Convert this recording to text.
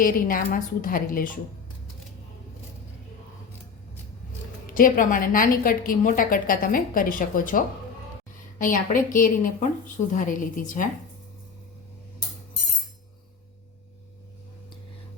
કેરીને આમાં સુધારી લેશું. જે પ્રમાણે નાની કટકી, મોટા કટકા તમે કરી શકો છો. અહીં આપણે કેરીને પણ સુધારી લીધી છે.